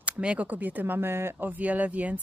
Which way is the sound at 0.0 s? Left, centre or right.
Right.